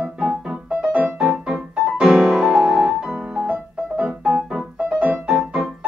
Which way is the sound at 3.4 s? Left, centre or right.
Right.